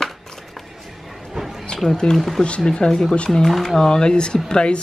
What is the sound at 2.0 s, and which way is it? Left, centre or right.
Speech, left.